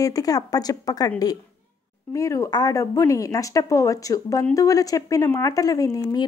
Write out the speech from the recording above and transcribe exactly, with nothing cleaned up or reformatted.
చేతికి అప్పచెప్పకండి. మీరు ఆ డబ్బుని నష్టపోవచ్చు. బంధువులు చెప్పిన మాటలు విని మీరు.